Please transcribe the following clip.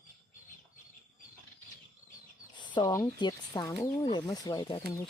273 โอ้ เลขมาสวยจ้ะท่านผู้